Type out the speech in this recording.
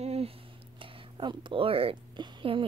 I'm bored. Hear me.